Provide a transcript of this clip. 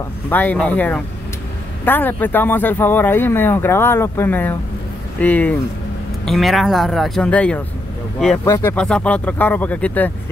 Vaya, y me dijeron, dale, pues te vamos a hacer el favor ahí, me dijo, grabarlos, pues, me dijo. Y miras la reacción de ellos. Y después te pasas para otro carro porque aquí te...